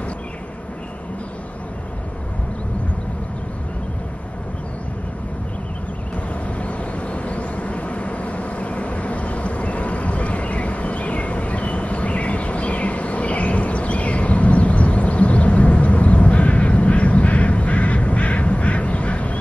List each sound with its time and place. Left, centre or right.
6.6 s vehicle: left